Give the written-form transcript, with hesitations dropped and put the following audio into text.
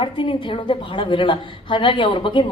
ಮಾಡ್ತೀನಿ ಅಂತ ಹೇಳೋದೇ ಬಹಳ ವಿರಳ. ಹಾಗಾಗಿ ಅವ್ರ ಬಗ್ಗೆ.